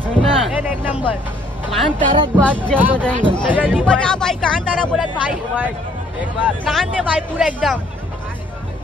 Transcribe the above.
सुनना। एक नंबर। कान तारा बात बजाएंगे। तो जल्दी बजा भाई, कान तारा बोलत भाई। एक बार। कान दे भाई पूरा एकदम।